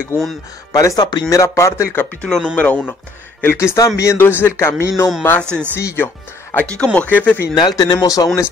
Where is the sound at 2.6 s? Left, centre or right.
Left.